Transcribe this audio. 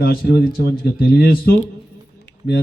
ఆశీర్వదించమని తెలియజేస్తూ. మీ.